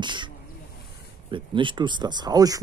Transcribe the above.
Wird nicht das Haus.